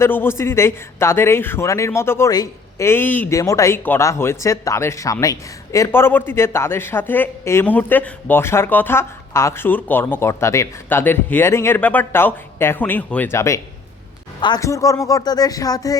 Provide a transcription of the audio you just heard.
উপস্থিতিতেই তাদের এই শুনানির মতো করেই এই ডেমোটাই করা হয়েছে তাদের সামনেই। এর পরবর্তীতে তাদের সাথে এই মুহূর্তে বসার কথা আকসুর কর্মকর্তাদের, তাদের হিয়ারিংয়ের ব্যাপারটাও এখনই হয়ে যাবে। আকসুর কর্মকর্তাদের সাথে।